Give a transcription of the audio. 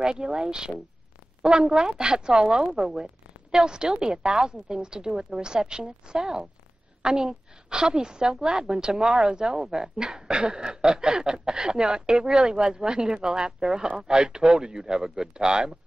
Regulation. Well, I'm glad that's all over with. There'll still be 1,000 things to do at the reception itself. I mean, I'll be so glad when tomorrow's over. No, it really was wonderful after all. I told you you'd have a good time.